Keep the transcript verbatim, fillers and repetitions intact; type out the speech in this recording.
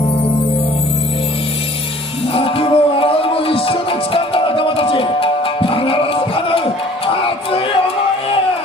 泣くも笑うも一緒と誓った仲間たち、必ず叶う熱い思い。